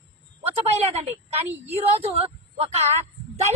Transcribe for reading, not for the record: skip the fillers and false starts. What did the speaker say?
వచ్చపోయలేదండి. కానీ ఈ రోజు ఒక